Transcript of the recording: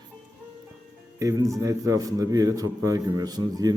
Evinizin etrafında bir yere toprağa gömüyorsunuz.